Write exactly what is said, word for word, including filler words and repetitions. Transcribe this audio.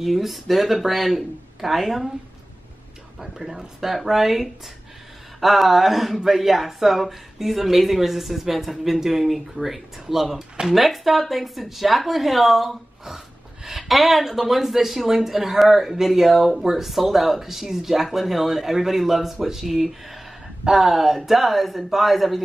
Use. They're the brand Gaiam. I hope I pronounced that right. Uh, but yeah, so these amazing resistance bands have been doing me great. Love them. Next up, thanks to Jaclyn Hill, and the ones that she linked in her video were sold out because she's Jaclyn Hill and everybody loves what she uh, does and buys everything.